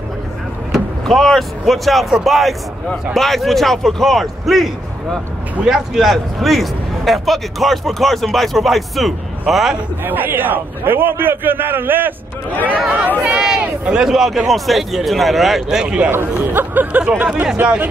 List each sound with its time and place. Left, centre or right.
0.7 s a man's voice: centre
5.7 s a man's voice: centre
10.0 s a man's voice: right
12.6 s a man's voice: right
16.5 s a man's voice: right
17.0 s speech: centre